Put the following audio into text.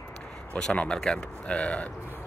Voi sanoa melkein.